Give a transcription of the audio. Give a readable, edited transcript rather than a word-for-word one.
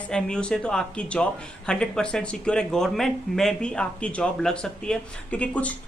SMU से, तो आपकी जॉब 100% सिक्योर है। गवर्नमेंट में भी आपकी जॉब लग सकती है, क्योंकि कुछ